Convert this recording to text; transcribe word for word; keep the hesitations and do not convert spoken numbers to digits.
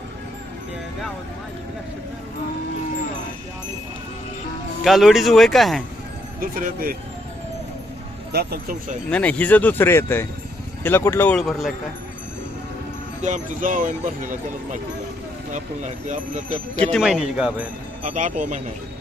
कालवडीचं वय काय आहे? दुसऱ्या ते दाताला चौसा आहे. नाही नाही, हिचं दुसरं येत आहे. हिला कुठला ओळ भरलाय काय? ते आमचं जाव आहे भरलेला, त्यालाच माहिती नाही, आपण नाही ते आपलं त्या- किती महिन्याची गाभ आहे? आता आठवा महिना आहे.